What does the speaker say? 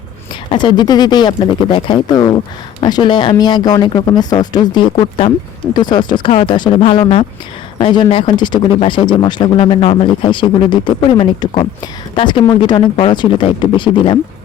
আচ্ছা, দিতে দিতেই আপনাদেরকে দেখাই। তো আসলে আমি আগে অনেক রকমের সস টস দিয়ে করতাম, তো সস টস খাওয়া তো আসলে ভালো না, এই জন্য এখন চেষ্টা করি বাসায় যে মশলাগুলো আমরা নর্মালি খাই সেগুলো দিতে, পরিমাণ একটু কম। তো আজকে মুরগিটা অনেক বড় ছিল তাই একটু বেশি দিলাম।